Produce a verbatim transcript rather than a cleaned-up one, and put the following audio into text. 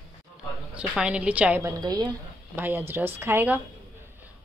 So finally चाय बन गई है। भाई आज रस खाएगा।